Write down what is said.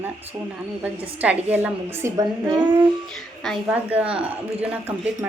So ನಾನು ಇವಾಗ just ಅಡುಗೆ ಎಲ್ಲ ಮುಗಿಸಿ ಬಂದೆ. ಇವಾಗ ವಿಡಿಯೋನ ಕಂಪ್ಲೀಟ್.